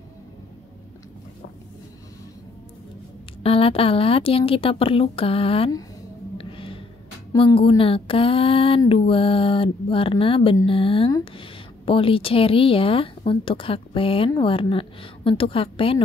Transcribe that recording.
Alat-alat yang kita perlukan menggunakan dua warna benang polycherry ya untuk hakpen. Untuk hakpen.